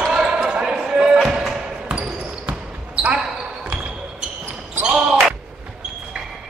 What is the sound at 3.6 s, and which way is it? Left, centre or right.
Basketball bounce, right.